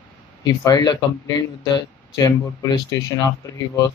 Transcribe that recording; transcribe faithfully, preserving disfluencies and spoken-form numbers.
He filed a complaint with the Chembur police station after he was.